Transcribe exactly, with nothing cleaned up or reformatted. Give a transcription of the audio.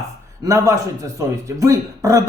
На вашій це совісті. Ви продали.